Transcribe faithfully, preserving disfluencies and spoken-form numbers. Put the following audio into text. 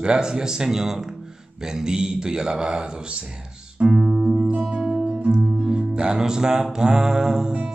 Gracias, Señor, bendito y alabado seas. Danos la paz.